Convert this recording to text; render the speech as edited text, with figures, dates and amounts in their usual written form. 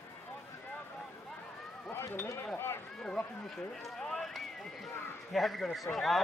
What's the limp that? You got a rock in your shoe? You haven't got a sore.